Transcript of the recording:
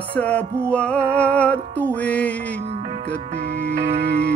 Sa buwan tuwing gabi.